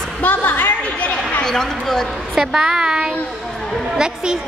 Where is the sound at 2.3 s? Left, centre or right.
Centre.